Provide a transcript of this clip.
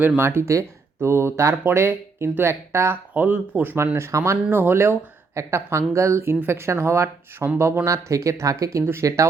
মাটিতে। তো তারপরে কিন্তু একটা অল্প মানে সামান্য হলেও একটা ফাঙ্গাল ইনফেকশান হওয়ার সম্ভাবনা থেকে থাকে, কিন্তু সেটাও।